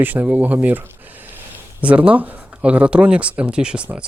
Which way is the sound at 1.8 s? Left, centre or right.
Right.